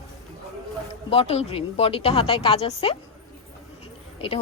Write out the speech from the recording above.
Bottle green, বডিতে হাতায় কাজ আছে। এটা।